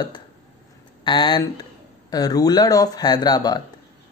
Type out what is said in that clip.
And ruler of Hyderabad.